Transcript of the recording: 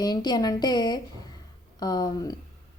ఏంటి అని అంటే.